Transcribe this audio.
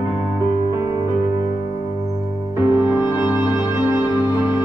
(no speech)